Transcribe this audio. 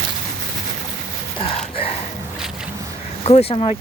Так. Колись я навіть.